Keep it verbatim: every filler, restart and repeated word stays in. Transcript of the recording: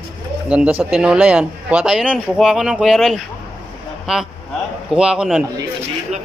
Ganda sa tinola yan. Kuha tayo nun. Kukuha ko nun, Kuya Ruel. Ha? Kukuha ko nun.